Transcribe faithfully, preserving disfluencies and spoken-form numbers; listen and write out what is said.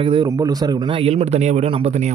இருக்குது, ரொம்ப லூஸாக இருக்குது அப்படின்னா ஹெல்மெட் தனியாக போய்டும், நம்ம தனியாக.